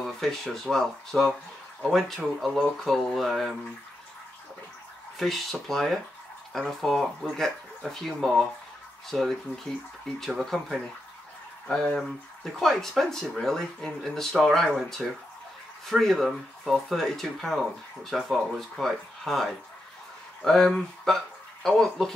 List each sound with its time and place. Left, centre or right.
0.0 s speech: centre
5.2 s speech: centre
10.4 s speech: centre